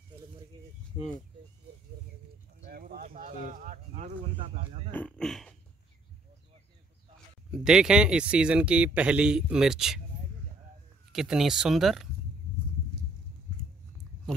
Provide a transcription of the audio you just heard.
देखें इस सीज़न की पहली मिर्च कितनी सुंदर।